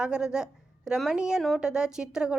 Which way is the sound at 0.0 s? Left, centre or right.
Centre.